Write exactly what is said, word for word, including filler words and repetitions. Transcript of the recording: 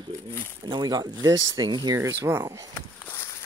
And then we got this thing here as well.